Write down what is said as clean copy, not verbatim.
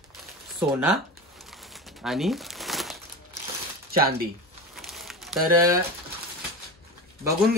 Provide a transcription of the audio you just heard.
सोना आणि चांदी. तर बघून.